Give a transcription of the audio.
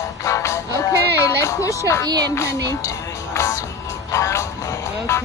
Okay, let's push her in, honey.